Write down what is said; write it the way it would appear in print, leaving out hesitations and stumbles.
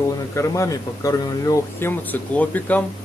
Кормами покормим легким циклопиком.